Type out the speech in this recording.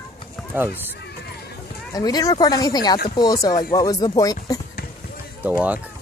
That was... And we didn't record anything at the pool, so like, what was the point? The walk.